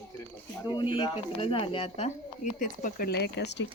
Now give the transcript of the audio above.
दोन्ही एकत्र झाले आता. इथेच पकडलं एकाच ठिकाणी.